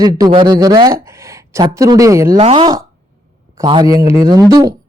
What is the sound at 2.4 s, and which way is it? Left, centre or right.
Speech, right.